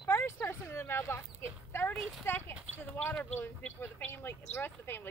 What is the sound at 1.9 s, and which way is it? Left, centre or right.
Speech, centre.